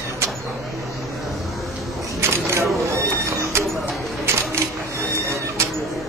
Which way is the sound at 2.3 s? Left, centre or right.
Right.